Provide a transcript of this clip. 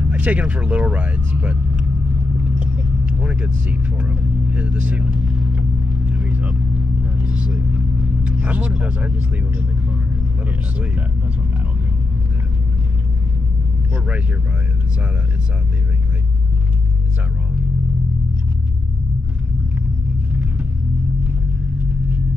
I've taken him for little rides, but I want a good seat for him. The seat. No, he's up. No, he's asleep. I'm one of those. I just leave him in the car and let him sleep. That's what Matt will do. Yeah. Or right here by it. It's not leaving. Like, it's not wrong.